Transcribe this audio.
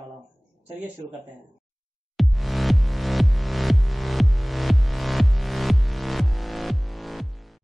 वाला हूँ। चलिए शुरू करते हैं।